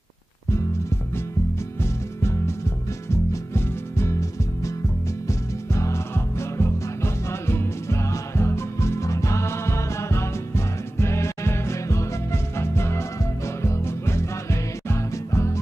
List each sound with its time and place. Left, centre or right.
1.8 s music: left
3.5 s music: left